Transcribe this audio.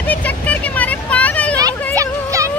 चक्कर के मारे पागल हो गई हूँ।